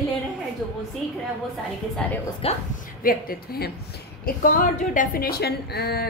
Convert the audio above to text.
ले रहा है, जो वो सीख रहा है, वो सारे के सारे उसका व्यक्तित्व है। एक और जो डेफिनेशन।